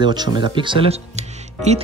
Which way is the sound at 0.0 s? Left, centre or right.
Centre.